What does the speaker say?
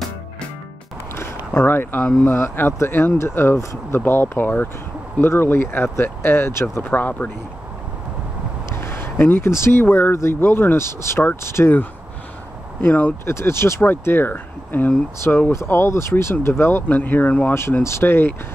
All right, I'm at the end of the ballpark, literally at the edge of the property. And you can see where the wilderness starts to, you know, it's just right there. And so with all this recent development here in Washington State,